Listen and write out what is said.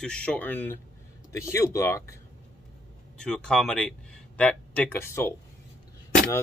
To shorten the heel block to accommodate that thick a sole. Now